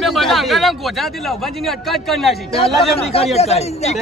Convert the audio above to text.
બધા અંગાના ગોધાથી લવભાજીની અટકાયત કરી નાખી. પહેલા જ એમની કરી અટકાયત.